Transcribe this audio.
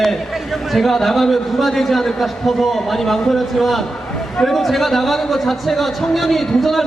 제가 나가면 누가 되지 않을까 싶어서 많이 망설였지만 그래도 제가 나가는 것 자체가 청년이 도전할